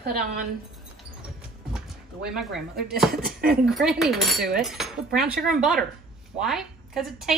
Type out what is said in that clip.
Put on the way my grandmother did it and Granny would do it, with brown sugar and butter. Why? Because it tastes.